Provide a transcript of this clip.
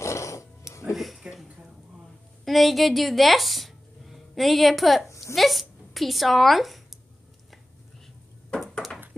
And then you're gonna do this. And then you're gonna put this piece on.